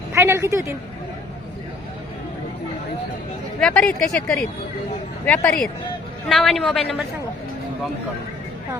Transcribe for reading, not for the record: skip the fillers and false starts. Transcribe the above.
Final किती होतील? व्यापारी आहेत का शेतकरी आहेत? व्यापारी आहेत. नाव आणि मोबाईल नंबर सांगा.